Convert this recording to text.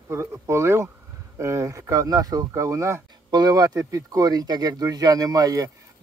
Полив нашого кавуна. Поливати під корінь, так як дождя немає.